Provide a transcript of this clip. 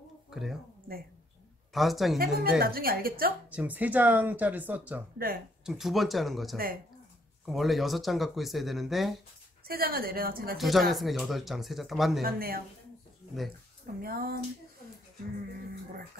그래요? 네. 5장 있는데 세보면 나중에 알겠죠? 지금 3장짜리 썼죠? 네. 지금 두 번째 하는 거죠? 네. 그럼 원래 6장 갖고 있어야 되는데 세 장을 내려놨으니까 두 장 했으니까 8장, 3장 딱 맞네요. 맞네요. 네. 그러면 뭘 할까요?